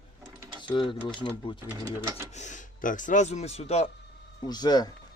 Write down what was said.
Все як должно бути, регулюється. Так, сразу ми сюди вже.